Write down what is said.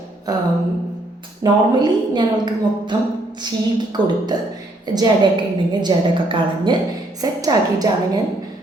Normally ഞാൻ അവൾക്ക് മൊത്തം ചീകി കൊടുത്ത് ജടയൊക്കെ ഉണ്ടെങ്കിൽ ജടയൊക്കെ കളഞ്ഞ് സെറ്റാക്കിയിട്ടാണ് ഞാൻ.